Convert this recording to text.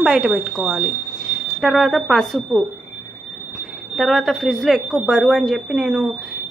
బయట పెట్టుకోవాలి. తర్వాత పసుపు. తర్వాత ఫ్రిడ్జ్లో ఎక్కువ బరువు అని చెప్పి నేను